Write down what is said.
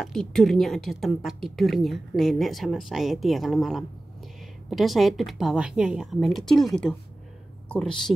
Tidurnya ada tempat tidurnya nenek sama saya itu ya kalau malam. Padahal saya itu di bawahnya ya, amben kecil gitu. Kursi.